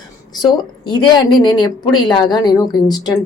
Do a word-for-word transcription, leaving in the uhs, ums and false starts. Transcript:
So ఇదే అండి, నేను ఎప్పుడు ఇలాగా నేను ఒక ఇన్స్టెంట్.